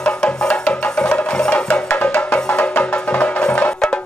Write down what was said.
(no speech)